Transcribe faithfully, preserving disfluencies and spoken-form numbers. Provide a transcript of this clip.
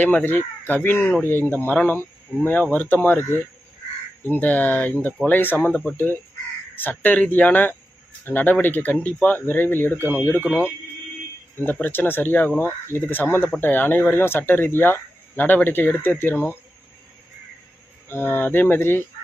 அதே மாதிரி கவினுடைய இந்த மரணம் உண்மையாக வருத்தமாக இருக்குது. இந்த இந்த கொலை சம்மந்தப்பட்டு சட்ட ரீதியான நடவடிக்கை கண்டிப்பாக விரைவில் எடுக்கணும் எடுக்கணும். இந்த பிரச்சனை சரியாகணும். இதுக்கு சம்மந்தப்பட்ட அனைவரையும் சட்ட ரீதியாக நடவடிக்கை எடுத்தே தீரணும். அதே மாதிரி.